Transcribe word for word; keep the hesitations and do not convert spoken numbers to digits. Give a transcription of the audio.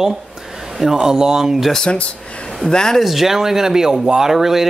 You know, a long distance. That is generally gonna be a water-related.